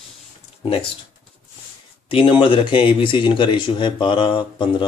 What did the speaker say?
Next 3 number दे रखे हैं ABC जिनका रेशियो है 12, 15।